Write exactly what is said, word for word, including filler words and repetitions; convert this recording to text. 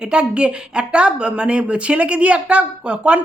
এটা একটা মানে ছেলেকে দিয়ে একটা।